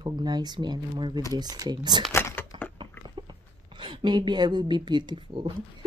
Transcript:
Recognize me anymore with these things. Maybe I will be beautiful.